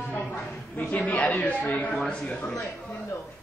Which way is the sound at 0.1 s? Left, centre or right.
Left.